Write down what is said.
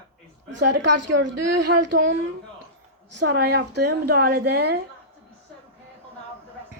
Sarı kart gördü. Helton Sara yaptığı müdahalede.